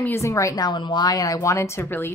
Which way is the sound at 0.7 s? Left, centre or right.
Left.